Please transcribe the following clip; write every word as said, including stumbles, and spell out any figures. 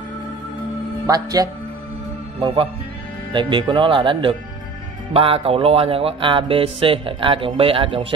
Bass chép, vân vân. Đặc biệt của nó là đánh được ba cầu loa nha các bác, A B C, A cộng B, A cộng C.